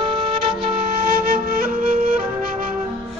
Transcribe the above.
(no speech)